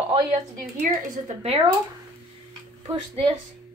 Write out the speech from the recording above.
All you have to do here is at the barrel, push this.